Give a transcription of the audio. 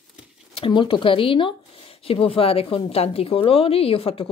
È molto carino, si può fare con tanti colori. Io ho fatto